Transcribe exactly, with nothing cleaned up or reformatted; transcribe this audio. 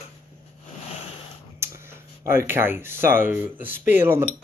Okay, so the spiel on the